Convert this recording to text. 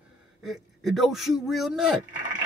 It don't shoot real nut.